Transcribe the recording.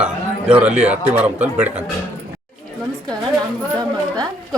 ದೇವರಲ್ಲಿ ಹಟ್ಟಿ ಮಾರಮ್ಮಲ್ಲಿ ಬೇಡ್ಕೊಂತೀವಿ. ನಮಸ್ಕಾರ, ನಾನು ಮುದ್ದಮ್ಮ ಅಂತ.